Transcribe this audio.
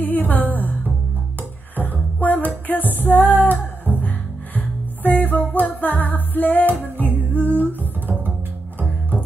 Fever when we kiss, fever with our flame of youth.